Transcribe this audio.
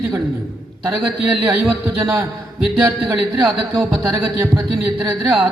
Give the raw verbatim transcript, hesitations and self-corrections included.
ನೀವು ತರಗತಿಯಲ್ಲಿ ಐವತ್ತು ಜನ ವಿದ್ಯಾರ್ಥಿಗಳಿದ್ದರೆ ಅದಕ್ಕೆ ಒಬ್ಬ ತರಗತಿಯ ಪ್ರತಿನಿಧಿ ಇದ್ದರೆ.